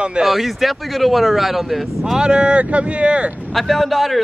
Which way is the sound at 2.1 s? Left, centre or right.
Right.